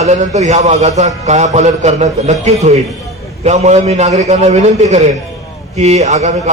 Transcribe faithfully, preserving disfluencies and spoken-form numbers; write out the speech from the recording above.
झाल्यानंतर ह्या भागाचा कायापालट करणं नक्कीच होईल. त्यामुळे मी नागरिकांना विनंती करेन की आगामी काळात.